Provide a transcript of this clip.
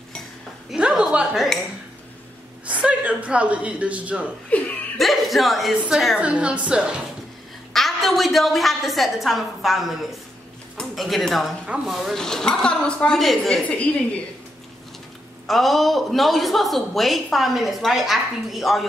That look like hurting. Satan probably eat this junk. This junk is Satan terrible. Himself. After we done, we have to set the timer for 5 minutes and get it on. I'm already done. I thought it was 5 minutes into eating it. Oh, no, you're supposed to wait 5 minutes, right? After you eat all your